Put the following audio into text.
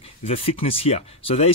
The thickness here. So they